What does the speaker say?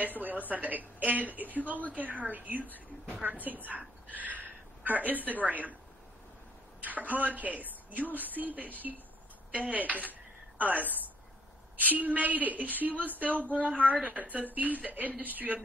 Away on Sunday. And if you go look at her YouTube, her TikTok, her Instagram, her podcast, you'll see that she fed us. She made it, and she was still going harder to feed the industry of